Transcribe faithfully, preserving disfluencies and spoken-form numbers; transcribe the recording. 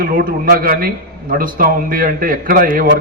లోటు ఉన్నా కానీ నడుస్తూ ఉంది అంటే ఎక్కడ ఏ వర్గ.